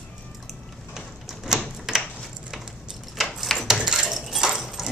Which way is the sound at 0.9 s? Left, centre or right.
Centre.